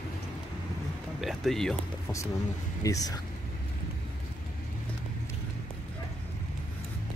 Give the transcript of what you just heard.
Tá aberto aí, ó. Tá funcionando missa.